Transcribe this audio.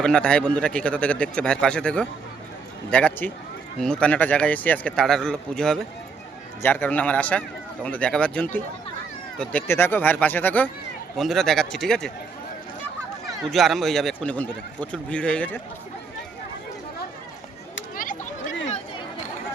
Jagannath. High বন্ধুরা, কী কোথা থেকে দেখছো? ভাইয়ের পাশে থেকো, দেখাচ্ছি। নূতন একটা জায়গায় এসে আজকে তাড়ার হলো পুজো হবে, যার কারণে আমার আশা তোমাদের দেখাবার জন্য। তো দেখতে থাকো, ভাইয়ের পাশে থাকো বন্ধুরা, দেখাচ্ছি, ঠিক আছে? পুজো আরম্ভ হয়ে যাবে এক্ষুনি বন্ধুরা, প্রচুর ভিড় হয়ে গেছে।